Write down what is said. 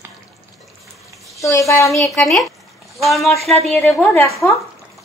তো এবার আমি এখানে গরম মশলা দিয়ে দেবো। দেখো।